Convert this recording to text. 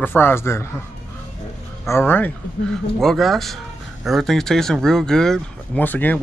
The fries then. All right. Well, guys, everything's tasting real good. Once again,